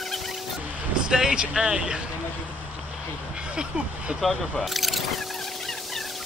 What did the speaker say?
Stage A. Photographer.